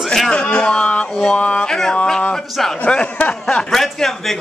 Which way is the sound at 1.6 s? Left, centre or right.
Centre.